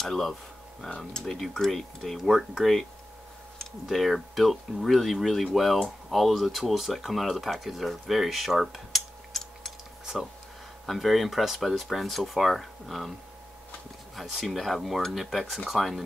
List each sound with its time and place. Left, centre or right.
0.0 s speech: centre
0.8 s speech: left
1.2 s speech: centre
3.8 s speech: centre
10.9 s speech: centre
14.1 s speech: centre